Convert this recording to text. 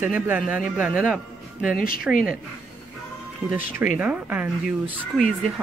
In the blender and you blend it up. Then you strain it with a strainer and you squeeze the